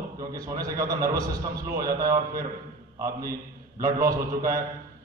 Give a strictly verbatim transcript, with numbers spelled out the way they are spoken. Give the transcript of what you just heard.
क्योंकि सोने से क्या होता है, nervous system slow हो जाता है और फिर आदमी ब्लड लॉस हो चुका है।